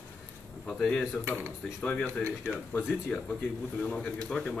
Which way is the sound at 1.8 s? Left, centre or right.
Centre.